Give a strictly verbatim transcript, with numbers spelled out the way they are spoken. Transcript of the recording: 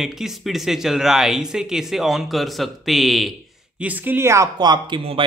की स्पीड से चल रहा है, इसे कैसे ऑन कर सकते हैं। इसके लिए आपको आपके मोबाइल।